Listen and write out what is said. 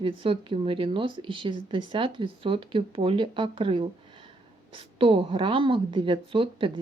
Меринос і 60% поліакрил. В 100 грамах 950.